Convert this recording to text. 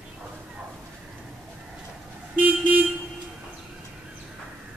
(no speech)